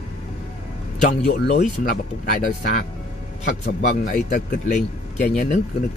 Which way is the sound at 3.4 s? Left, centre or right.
Left.